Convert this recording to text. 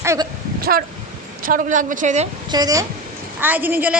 ছাড়, ছাড়, লাগবে, ছেড়ে দে, ছেড়ে দে। আয় জিনি চলে।